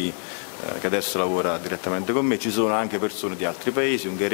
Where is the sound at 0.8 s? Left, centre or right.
Centre.